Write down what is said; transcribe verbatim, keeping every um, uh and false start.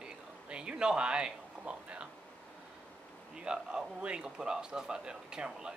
There you go. And you know how I am. Come on now. You got, we ain't gonna put our stuff out there on the camera like.